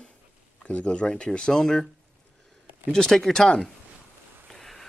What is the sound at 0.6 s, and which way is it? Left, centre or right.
Speech, left.